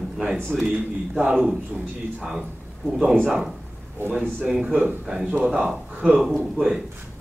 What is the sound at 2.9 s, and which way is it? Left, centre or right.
Speech, centre.